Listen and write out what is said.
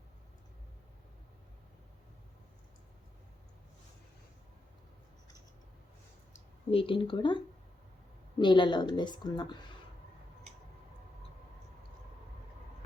వీటిని కూడా నీళ్ళలో వదిలేసుకుందాం.